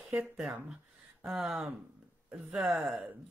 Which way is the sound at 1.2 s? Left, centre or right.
Centre.